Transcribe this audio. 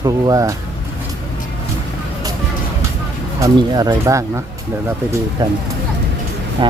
ครัว ว่ามีอะไรบ้างเนาะเดี๋ยวเราไปดูกัน